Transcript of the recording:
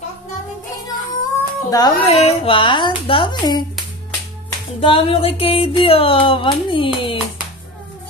Dami. What? Dami. Ang dami yung kay KD, oh. Panis.